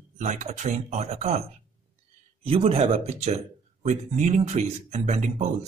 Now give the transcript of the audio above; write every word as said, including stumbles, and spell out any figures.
like a train or a car. You would have a picture with kneeling trees and bending poles.